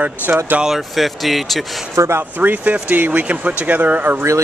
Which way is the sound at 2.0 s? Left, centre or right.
Right.